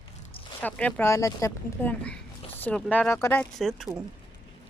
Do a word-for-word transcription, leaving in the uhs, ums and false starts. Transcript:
ช็อปเรียบร้อยแล้วจ้ะเพื่อนๆ สรุปแล้วเราก็ได้ซื้อถุง